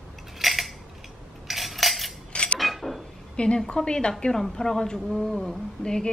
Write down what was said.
얘는 컵이 낱개로 안 팔아가지고 4개.